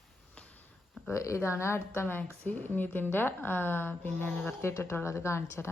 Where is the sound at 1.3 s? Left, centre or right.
Left.